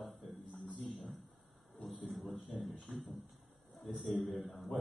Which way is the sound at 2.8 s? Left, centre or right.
Centre.